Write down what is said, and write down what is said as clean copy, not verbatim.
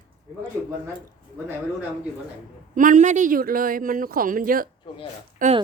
เดี๋ยวมันก็หยุดวันนั้นวันไหนไม่รู้นะมันหยุดวันไหนไม่รู้ มันไม่ได้หยุดเลย มันของมันเยอะ ช่วงเนี้ยเหรอ เออ